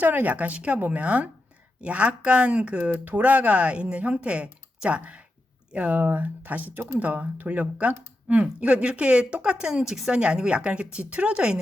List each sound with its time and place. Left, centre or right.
0.0 s speech: right
2.9 s speech: right
6.0 s speech: right